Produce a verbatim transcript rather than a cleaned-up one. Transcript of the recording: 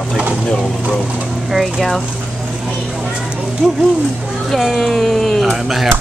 I'll take the middle of the road one. There you go. Woohoo! Yay! I'm a happy.